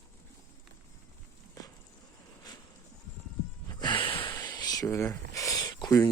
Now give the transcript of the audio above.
Şöyle koyun.